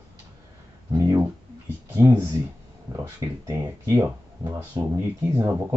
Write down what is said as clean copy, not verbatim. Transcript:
1015, eu acho que ele tem aqui, ó, um aço 1015, não, vou